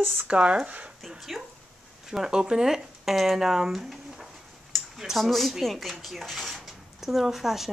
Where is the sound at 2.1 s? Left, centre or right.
Centre.